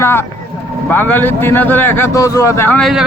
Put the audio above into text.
না, বাঙালির 3000 এক হাত অজুহাত। এখন এই জায়গায়।